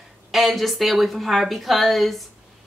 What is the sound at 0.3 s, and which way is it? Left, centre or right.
Speech, centre.